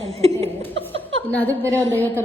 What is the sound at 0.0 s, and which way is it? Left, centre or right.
Chuckle, right.